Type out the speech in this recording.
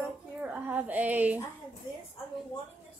Right here I have this. I've been wanting this.